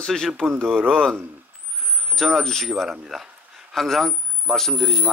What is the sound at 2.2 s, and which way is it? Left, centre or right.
A man's voice, centre.